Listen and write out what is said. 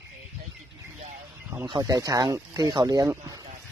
เขามันเข้าใจช้างที่เขาเลี้ยง